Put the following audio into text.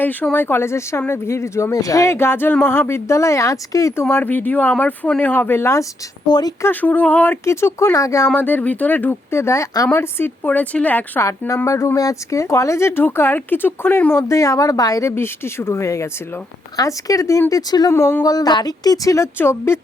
এই সময় কলেজের সামনে ভিড় জমে যায়। হে গাজল মহাবিদ্যালয়, আজকেই তোমার ভিডিও আমার ফোনে হবে লাস্ট। পরীক্ষা শুরু হওয়ার কিছুক্ষণ আগে আমাদের ভিতরে ঢুকতে দেয়। আমার সিট পড়েছিল 108 নাম্বার রুমে। আজকে কলেজে ঢোকার কিছুক্ষণের মধ্যেই আবার বাইরে বৃষ্টি শুরু হয়ে গেছিল। আজকের দিনটি ছিল মঙ্গলবার, তারিখটি ছিল 24।